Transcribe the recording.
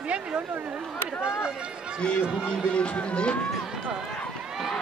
Hi Humi Village wui eina.